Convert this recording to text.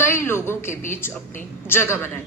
कई लोगों के बीच अपनी जगह बनाई।